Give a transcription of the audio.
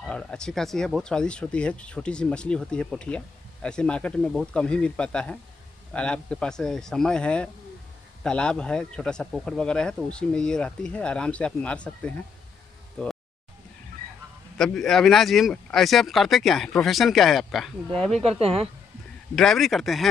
और अच्छी खासी है, बहुत स्वादिष्ट होती है। छोटी सी मछली होती है पोठिया, ऐसे मार्केट में बहुत कम ही मिल पाता है। और आपके पास समय है, तालाब है, छोटा सा पोखर वगैरह है, तो उसी में ये रहती है, आराम से आप मार सकते हैं। तो तब अविनाश जी, ऐसे आप करते क्या हैं, प्रोफेशन क्या है आपका? ड्राइवरी करते हैं। ड्राइवरी करते हैं।